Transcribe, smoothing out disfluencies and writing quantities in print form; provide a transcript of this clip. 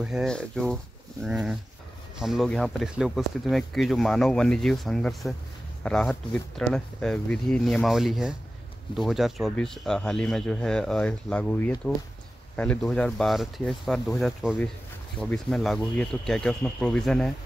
है जो हम लोग यहाँ पर इसलिए उपस्थित हुए कि जो मानव वन्यजीव संघर्ष राहत वितरण विधि नियमावली है 2024 हाल ही में जो है लागू हुई है। तो पहले 2012 थी, इस बार 2024 में लागू हुई है। तो क्या क्या उसमें प्रोविज़न है।